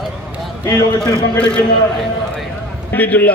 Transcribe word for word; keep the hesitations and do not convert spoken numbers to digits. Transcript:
ഈ യോഗത്തിൽ പങ്കെടുക്കുന്ന വേണ്ടിയിട്ടുള്ള.